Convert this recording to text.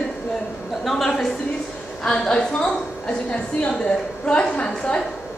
Number of streets, and I found, as you can see on the right hand side,